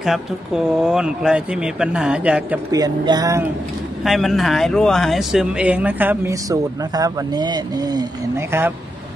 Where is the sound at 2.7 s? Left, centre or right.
Centre.